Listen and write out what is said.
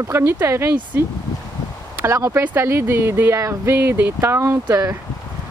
Le premier terrain ici. Alors, on peut installer des RV, des tentes.